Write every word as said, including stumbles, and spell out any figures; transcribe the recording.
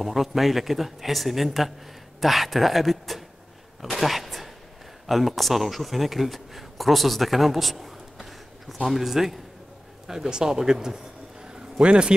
كمرات مايلة كده، تحس ان انت تحت رقبة أو تحت المقصله. وشوف هناك الكروسوس ده كمان، بصوا شوفوا عامل إزاي، حاجة صعبة جدا. وهنا في.